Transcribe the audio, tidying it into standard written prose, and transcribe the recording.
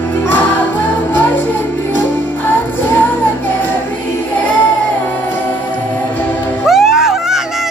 I will worship you until the very end.